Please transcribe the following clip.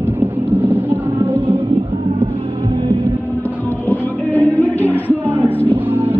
In the gaslights.